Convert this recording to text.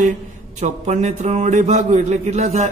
54 ને 3 વડે ભાગો એટલે કેટલા થાય?